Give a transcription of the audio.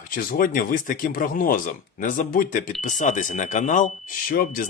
Чи згодні ви з таким прогнозом? Не забудьте підписатися на канал, щоб дізнатися.